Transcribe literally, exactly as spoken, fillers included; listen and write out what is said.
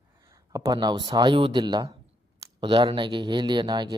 ಅಪ್ಪ, ನಾವು ಸಾಯುವುದಿಲ್ಲ. ಉದಾಹರಣೆಗೆ ಏಲಿಯನಾಗೆ.